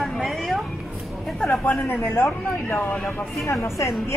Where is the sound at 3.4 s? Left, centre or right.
Left.